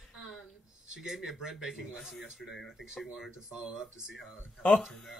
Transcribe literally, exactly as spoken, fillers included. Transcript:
Um, She gave me a bread baking lesson yesterday, and I think she wanted to follow up to see how it, how Oh. it turned out.